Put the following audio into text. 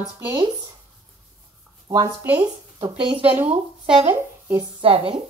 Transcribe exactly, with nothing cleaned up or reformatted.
Place, ones place, so place value seven is seven.